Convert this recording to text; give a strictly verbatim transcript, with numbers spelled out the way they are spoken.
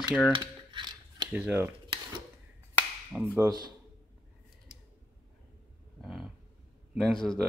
Here is a one of those uh, lenses that.